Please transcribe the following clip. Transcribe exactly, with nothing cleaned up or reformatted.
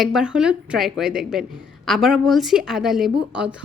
একবার হলেও ট্রাই করে দেখবেন। আবারও বলছি, আদা লেবু অথবা।